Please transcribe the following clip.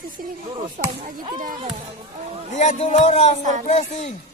Di sini kosong aja, tidak ada. Lihat dulu orang berpressing.